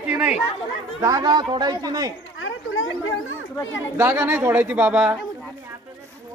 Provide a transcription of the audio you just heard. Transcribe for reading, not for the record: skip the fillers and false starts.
नाही, जागा सोडायची नाही, जागा नाही सोडायची बाबा.